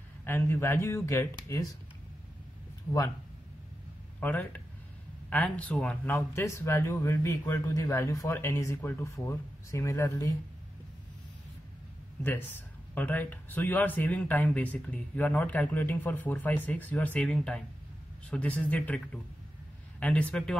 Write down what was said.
And the value you get is 1. Alright, and so on. Now this value will be equal to the value for n is equal to 4. Similarly this. Alright, so you are saving time basically. You are not calculating for 4, 5, 6, you are saving time. So this is the trick too. And respective